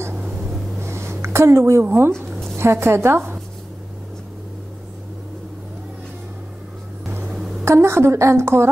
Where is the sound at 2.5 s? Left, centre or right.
Right.